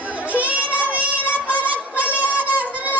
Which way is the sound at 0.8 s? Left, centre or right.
Right.